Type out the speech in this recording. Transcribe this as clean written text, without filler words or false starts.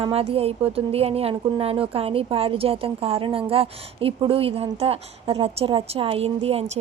సమాధి అయిపోతుంది అని అనుకున్నాను. కానీ పారిజాతం కారణంగా ఇప్పుడు ఇదంతా రచ్చ రచ్చ అయింది అని.